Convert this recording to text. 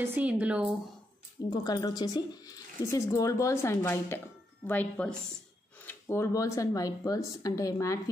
వచ్చేసి ఇందులో ఇంకో కలర్ వచ్చేసి this is gold balls and white pearls, gold balls and white pearls అంటే మ్యాట్.